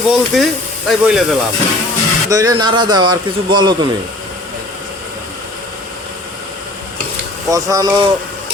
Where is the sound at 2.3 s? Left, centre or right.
Centre.